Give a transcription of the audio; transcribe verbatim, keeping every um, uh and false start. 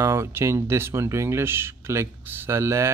Now change this one to English, click select.